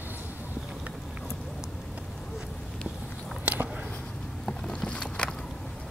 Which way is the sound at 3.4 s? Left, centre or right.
Right.